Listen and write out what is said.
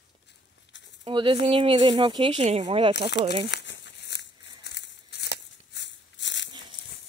Well, it doesn't give me the notification anymore that's uploading.